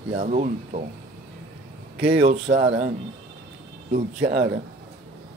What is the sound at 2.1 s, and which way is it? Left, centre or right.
Speech, right.